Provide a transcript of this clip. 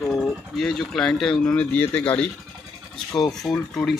तो ये जो क्लाइंट है उन्होंने दिए थे गाड़ी, इसको फुल टूरिंग।